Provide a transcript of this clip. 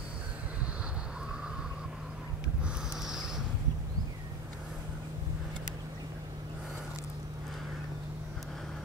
(no speech)